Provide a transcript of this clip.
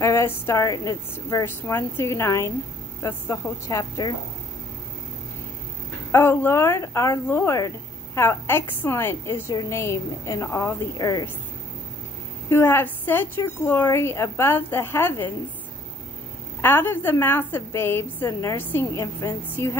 I will start, and it's verse 1 through 9. That's the whole chapter. O Lord, our Lord, how excellent is your name in all the earth, who have set your glory above the heavens. Out of the mouth of babes and nursing infants, you